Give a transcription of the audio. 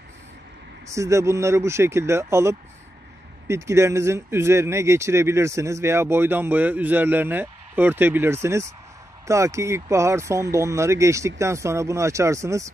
Siz de bunları bu şekilde alıp bitkilerinizin üzerine geçirebilirsiniz veya boydan boya üzerlerine örtebilirsiniz. Ta ki ilkbahar son donları geçtikten sonra bunu açarsınız.